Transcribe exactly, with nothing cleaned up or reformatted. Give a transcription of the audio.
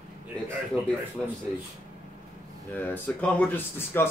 It's, it'll be flimsy. Yeah, so Con, we'll just discuss.